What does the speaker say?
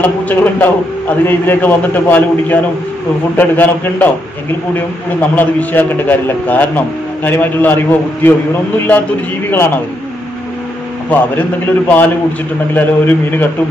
പൂച്ചകളുണ്ടാവും, അതിനെ ഇതിലേക്ക് വന്നിട്ട് പാല് കുടിക്കാനും ഫുഡ് എടുക്കാനൊക്കെ ഉണ്ടാവും. എങ്കിൽ കൂടിയും നമ്മളത് വിഷയമാക്കേണ്ട കാര്യമില്ല. കാരണം കാര്യമായിട്ടുള്ള അറിവോ ബുദ്ധിയോ ഇവരൊന്നും ഇല്ലാത്തൊരു ജീവികളാണ് അവർ. അപ്പോൾ അവരെന്തെങ്കിലും ഒരു പാല് കുടിച്ചിട്ടുണ്ടെങ്കിൽ അല്ലെങ്കിൽ ഒരു മീൻ കട്ടും.